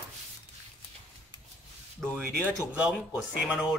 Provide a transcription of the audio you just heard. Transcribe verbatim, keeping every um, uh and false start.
Đùi đĩa trục rỗng của Shimano.